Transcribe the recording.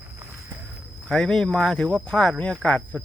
ใครไม่มาถือว่าพลาดวันนี้อากาศสด